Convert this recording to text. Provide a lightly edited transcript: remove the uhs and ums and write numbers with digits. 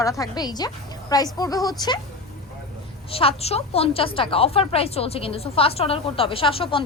করা থাকবে। এই যে প্রাইস পড়বে হচ্ছে 750 টাকা, অফার প্রাইস চলছে কিন্তু। So first order করতে হবে 750।